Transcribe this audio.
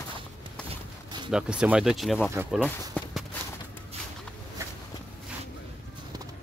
Dacă se mai dă cineva pe acolo.